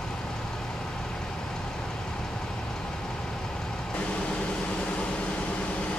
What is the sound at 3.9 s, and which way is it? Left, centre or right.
Vehicle, left.